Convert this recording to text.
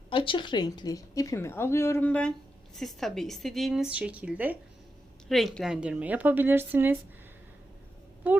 Açık renkli ipimi alıyorum ben. Siz tabi istediğiniz şekilde renklendirme yapabilirsiniz.